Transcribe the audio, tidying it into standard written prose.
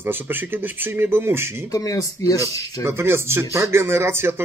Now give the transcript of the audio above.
Znaczy to się kiedyś przyjmie, bo musi. Natomiast jeszcze... Natomiast czy ta generacja to